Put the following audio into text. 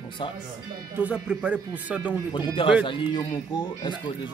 Pour ça. Toza préparé pour ça, donc. Producteur azali yo moko, est-ce que déjà?